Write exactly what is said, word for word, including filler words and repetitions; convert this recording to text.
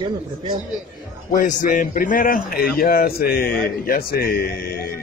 Pues en primera eh, ya se, ya se.